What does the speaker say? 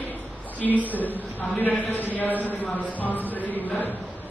Schemes అందినట్లు చేయాల్సింది మా రెస్పాన్సిబిలిటీ కూడా.